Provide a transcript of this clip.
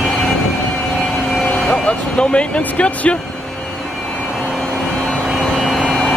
Well, that's what no maintenance gets you.